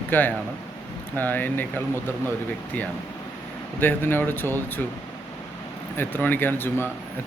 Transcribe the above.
ഇക്കായാണ്, എന്നേക്കാൾ മുതിർന്ന ഒരു വ്യക്തിയാണ്. അദ്ദേഹത്തിനോട് ചോദിച്ചു, എത്ര മണിക്കാണ് ജുമ?